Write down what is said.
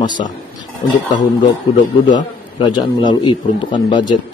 Masa. Untuk tahun 2022, kerajaan melalui peruntukan bajet.